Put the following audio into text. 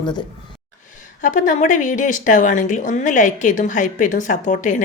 അപ്പം നമ്മുടെ വീഡിയോ ഇഷ്ടമാവുകയാണെങ്കിൽ ഒന്ന് ലൈക്ക് ചെയ്തും ഹൈപ്പ് ചെയ്തും സപ്പോർട്ട് ചെയ്യണേ.